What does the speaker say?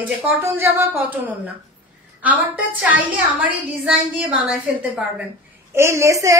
এই যে কটন জামা, কটন ওড়না। আমারটা চাইলে আমারই ডিজাইন দিয়ে বানায় ফেলতে পারবেন। এই লেসের।